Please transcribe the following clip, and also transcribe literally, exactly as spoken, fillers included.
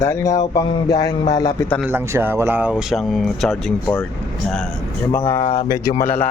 Dahil nga ho pang biyaheng malapitan lang siya, wala ho siyang charging port. Yan. Yung mga medyo malala.